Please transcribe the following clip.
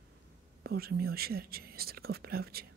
Boże miłosierdzie jest tylko w prawdzie.